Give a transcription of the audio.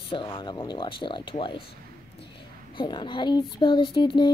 So long, I've only watched it like twice. Hang on, how do you spell this dude's name?